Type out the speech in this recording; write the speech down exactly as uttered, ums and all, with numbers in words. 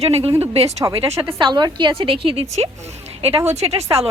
জন্য এগুলো কিন্তু বেস্ট হবে। এটার সাথে সালোয়ার কি আছে দেখিয়ে দিচ্ছি। এটা হচ্ছে এটার সালোয়ার।